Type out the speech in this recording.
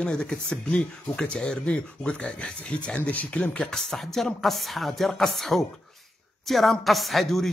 إذا كتسبني وكتعايرني وقلت حيت عندها شي كلام كيقصح، انت راه مقصحه، انت راه قصحوك، انت راه مقصحه. دوري.